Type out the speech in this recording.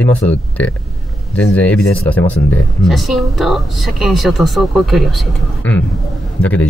りますって、全然エビデンス出せますんで。うん。写真と車検証と走行距離教えてもらう。うん。だけで。